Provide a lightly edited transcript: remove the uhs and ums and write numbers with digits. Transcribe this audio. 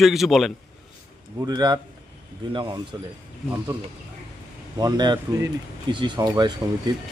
কিছু বলেন। বুড়িরহাট 2 নং অঞ্চলে অন্তর্গত মন্ডায়া 2 কৃষি সমবায় সমিতির।